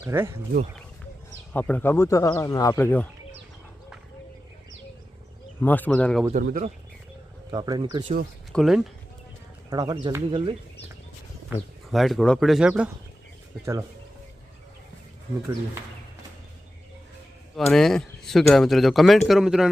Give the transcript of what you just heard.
ઘરે જો આપણે કબૂતર અને આપણે જો મસ્ત મજાના કબૂતર મિત્રો. તો આપણે નીકળશું લઈને ફટાફટ, જલ્દી જલ્દી. વ્હાઈટ ઘોડો પડ્યો છે આપણો, તો ચલો નીકળીએ. અને શું કહેવાય મિત્રો, જો કમેન્ટ કરો મિત્રો.